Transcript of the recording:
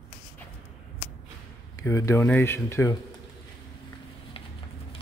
Give a donation too.